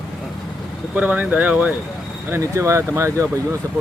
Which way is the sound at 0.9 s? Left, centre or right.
Right.